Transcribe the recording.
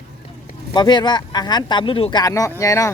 ประเภทว่าอาหารตามฤดูกาลเนาะใหญ่เนาะ